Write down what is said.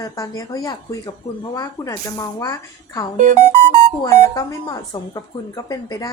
ตอนนี้เขาอยากคุยกับคุณเพราะว่าคุณอาจจะมองว่าเขาเนี่ยไม่คู่ควรแล้วก็ไม่เหมาะสมกับคุณก็เป็นไปได้